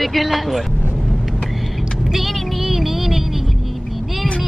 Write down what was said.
Dégueulasse. Ouais.